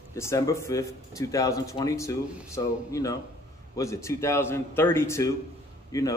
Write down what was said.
December 5th, 2022. So, you know, was it 2032? You know.